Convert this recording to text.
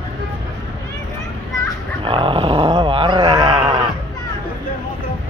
¡Ah, bárbara!